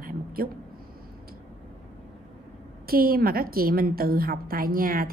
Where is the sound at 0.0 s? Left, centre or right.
Right.